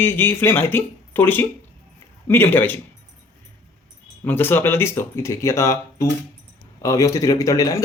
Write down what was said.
जी flame आहे ती थोडीशी मीडियम ठेवायची. मग जसं आपल्याला दिसतं इथे की आता तूप व्यवस्थित वितळलेलं आहे.